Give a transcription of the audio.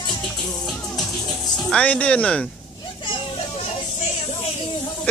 I ain't did nothing.